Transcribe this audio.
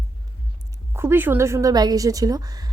খুবই সুন্দর সুন্দর ব্যাগ এসেছিলো।